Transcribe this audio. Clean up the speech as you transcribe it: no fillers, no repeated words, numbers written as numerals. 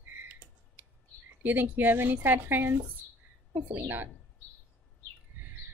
Do you think you have any sad crayons? Hopefully not.